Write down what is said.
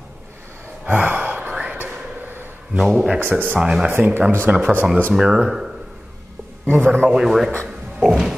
Oh, great. No exit sign. I think I'm just going to press on this mirror. Move out of my way, Rick. Oh.